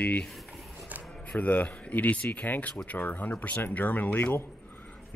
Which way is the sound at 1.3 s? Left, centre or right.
Left.